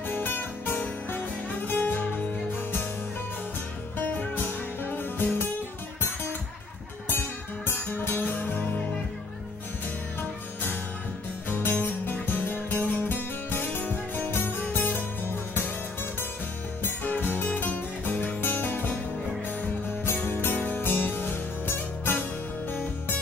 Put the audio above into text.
(no speech)